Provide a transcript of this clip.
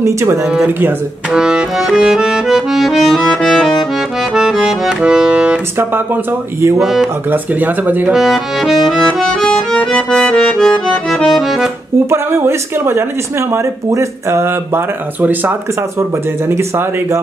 नीचे बजाएंगे, यानी कि यहाँ से। इसका पा कौन सा हुआ? ये हुआ। अगला स्केल यहाँ से बजेगा। ऊपर हमें वही स्केल बजाना है जिसमें हमारे पूरे 7 के साथ स्वर बजे, यानी कि सा रे गा।